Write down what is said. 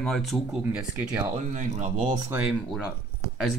Mal zugucken, jetzt GTA Online oder Warframe oder also.